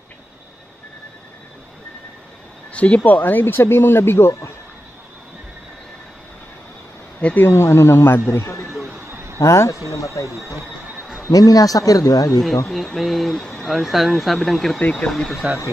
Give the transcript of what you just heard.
Sige po, ano ibig sabihin mong nabigo? Ito yung ano ng madre. Ha? Kasi namatay dito. May minasakir, di ba, dito? May sabi ng caretaker dito sa akin.